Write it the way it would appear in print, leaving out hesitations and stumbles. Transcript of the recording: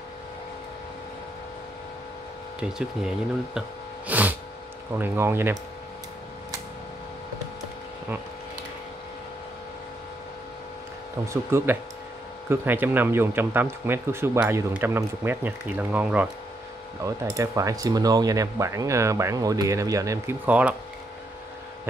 Trị sức nhẹ với nó lít nè. Con này ngon nha anh em. Thông số cước đây. Cước 2.5 vô 180m, cước số 3 vô được 150m nha, thì là ngon rồi. Đổi tay trái phải Shimano nha anh em, bản nội địa này bây giờ anh em kiếm khó lắm.